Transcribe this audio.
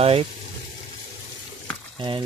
Pipe. And